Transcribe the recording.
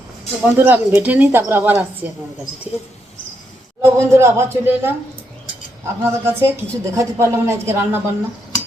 তো বন্ধুরা আমি বেটে নিই, তারপর আবার আসছি আপনাদের কাছে, ঠিক আছে? হ্যালো বন্ধুরা, আবার চলে এলাম আপনাদের কাছে। কিছু দেখাতে পারলাম না আজকে রান্না বান্না।